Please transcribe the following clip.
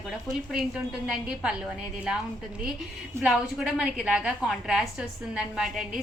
కూడా full print ఉంటుందండి. పళ్ళు అనేది ఇలా ఉంటుంది. బ్లౌజ్ కూడా మనకి ఇలాగా కాంట్రాస్ట్ వస్తుంది అనమాట అండి.